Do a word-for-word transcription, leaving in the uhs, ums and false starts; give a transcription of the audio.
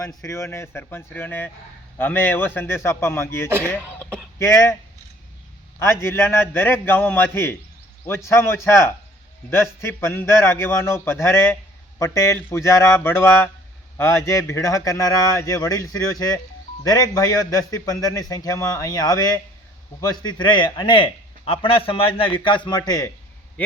શ્રીઓને, સરપંચશ્રીઓને અમે એવો સંદેશ આપવા માંગીએ છીએ કે આ જિલ્લાના દરેક ગામોમાંથી ઓછામાં ઓછા દસથી પંદર આગેવાનો પધારે. પટેલ, પૂજારા, બળવા, અ, જે ભીડા કરનારા જે વડીલશ્રીઓ છે, દરેક ભાઈઓ દસથી પંદરની સંખ્યામાં અહીંયા આવે, ઉપસ્થિત રહે અને આપણા સમાજના વિકાસ માટે.